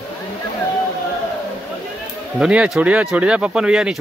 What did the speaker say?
दुनिया छोड़िया छोड़िया, पप्पन भैया नहीं।